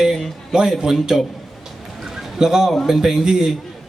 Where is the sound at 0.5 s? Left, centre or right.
Right.